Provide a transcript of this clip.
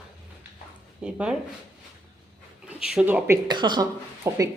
এবার শুধু অপেক্ষা অপেক্ষা।